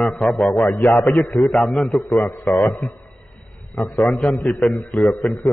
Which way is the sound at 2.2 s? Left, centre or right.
Left.